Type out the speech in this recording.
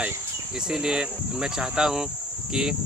इसीलिए मैं चाहता हूँ कि।